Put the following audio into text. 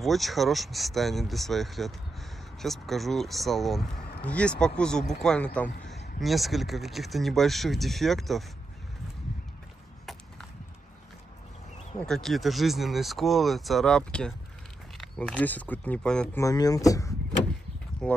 В очень хорошем состоянии для своих лет. Сейчас покажу салон. Есть по кузову буквально там несколько каких-то небольших дефектов. Ну, какие-то жизненные сколы, царапки. Вот здесь вот какой-то непонятный момент.